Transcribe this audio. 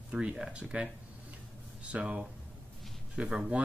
3x, okay? So we have our 1